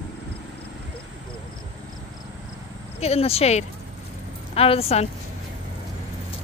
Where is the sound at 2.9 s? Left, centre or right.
Left.